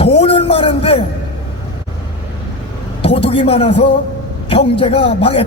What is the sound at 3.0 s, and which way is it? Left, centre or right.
A man's voice, left.